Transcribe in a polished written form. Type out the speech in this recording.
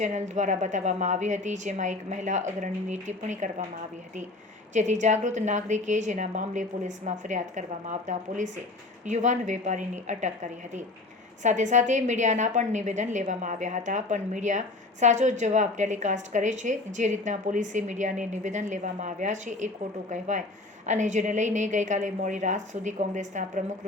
Channel દ્વારા બતાવવામાં આવી હતી, જેમાં એક મહિલા અગ્રણીની ટિપ્પણી કરવામાં આવી હતી, જેથી જાગૃત નાગરિકે જેના મામલે પોલીસમાં ફરિયાદ કરવામાં આવતા પોલીસે યુવાન વેપારીની અટક કરી હતી. સાથે સાથે મીડિયાના પણ નિવેદન લેવામાં આવ્યા હતા, પણ મીડિયા સાચો જવાબ ટેલિકાસ્ટ કરે છે. જે રીતના પોલીસે મીડિયાને નિવેદન લેવામાં આવ્યા છે એ ખોટું કહેવાય અને જેને લઈને ગઈકાલે મોડી રાત સુધી કોંગ્રેસના પ્રમુખ.